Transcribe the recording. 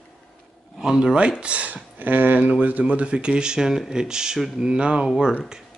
On the right, and with the modification it should now work.